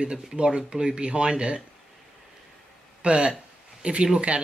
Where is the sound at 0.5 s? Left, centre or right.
Right.